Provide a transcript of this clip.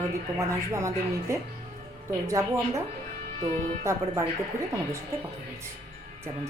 দীপ্যমান আসবে আমাদের নিতে, তো যাব আমরা। তো তারপরে বাড়িতে ফিরে তোমাদের সাথে কথা বলছি। যেমন।